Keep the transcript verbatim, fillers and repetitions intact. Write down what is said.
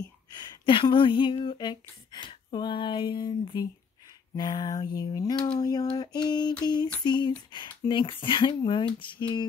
W, X, Y, and Z. Now you know your A B Cs. Next time, won't you?